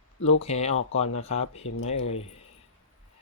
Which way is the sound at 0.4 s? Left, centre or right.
Centre.